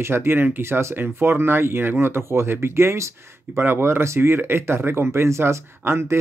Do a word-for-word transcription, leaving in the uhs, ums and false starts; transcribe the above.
Ya tienen quizás en Fortnite y en algún otro juego de Epic Games, y para poder recibir estas recompensas antes.